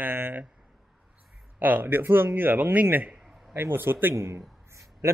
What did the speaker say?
Ở địa phương như ở Bắc Ninh này hay một số tỉnh.